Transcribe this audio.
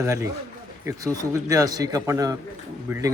झाली. एक सुसुविधा अशी आपण बिल्डिंग.